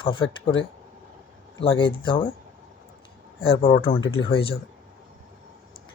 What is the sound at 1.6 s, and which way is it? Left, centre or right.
Speech, left.